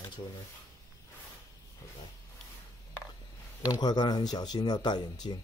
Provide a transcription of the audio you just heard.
春呢，来，用快干很小心，要戴眼镜。